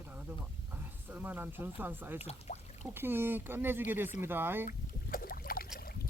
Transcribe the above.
다듬어 쓸만한 준수한 사이즈. 후킹이 끝내주게 됐습니다.